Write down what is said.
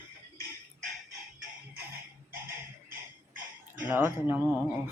Wala, oh, tingnan mo, oh.